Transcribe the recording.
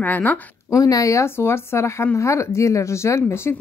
معنا. وهنايا صورت صراحة النهار ديال الرجال ماشي.